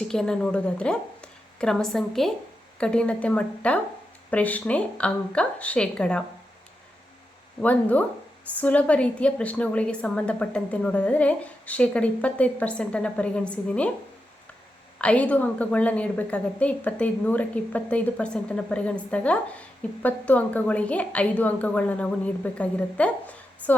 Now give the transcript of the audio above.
ಹಂಚಿಕೆಯನ್ನು ನೋಡೋದಾದರೆ ಕ್ರಮ ಸಂಖ್ಯೆ, ಕಠಿಣತೆ ಮಟ್ಟ, ಪ್ರಶ್ನೆ, ಅಂಕ, ಶೇಕಡ. ಒಂದು ಸುಲಭ ರೀತಿಯ ಪ್ರಶ್ನೆಗಳಿಗೆ ಸಂಬಂಧಪಟ್ಟಂತೆ ನೋಡೋದಾದರೆ 25%ನ್ನು ಪರಿಗಣಿಸಿದ್ದೀನಿ. 5 ಅಂಕಗಳನ್ನ ನೀಡಬೇಕಾಗತ್ತೆ. 25 100ಕ್ಕೆ 25%ನ್ನು ಪರಿಗಣಿಸಿದಾಗ 20 ಅಂಕಗಳಿಗೆ 5 ಅಂಕಗಳನ್ನ ನಾವು ನೀಡಬೇಕಾಗಿರುತ್ತೆ. ಸೊ.